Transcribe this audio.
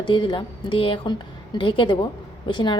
দিয়ে দিলাম, দিয়ে এখন ঢেকে দেবো। বেশি নাড়া।